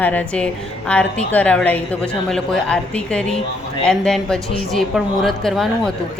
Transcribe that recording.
મહારાજે આરતી કરાવડાવી, તો પછી અમે લોકોએ આરતી કરી. એન્ડ then પછી જે પણ મુહૂર્ત કરવાનું હતું.